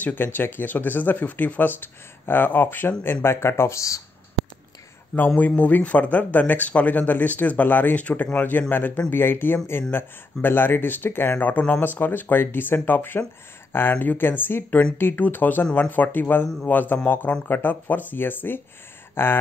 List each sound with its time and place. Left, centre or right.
0.0 s speech: left
5.4 s speech: left